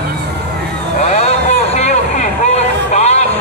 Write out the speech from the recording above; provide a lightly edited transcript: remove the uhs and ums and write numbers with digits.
Opo, si Boy.